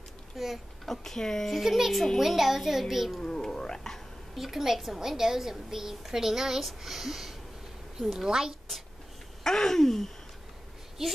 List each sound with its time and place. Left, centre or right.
0.3 s a child's voice: centre
0.8 s speech: centre
1.6 s a child's voice: centre
3.5 s cat: centre
4.4 s a woman's voice: centre
9.4 s a sound: centre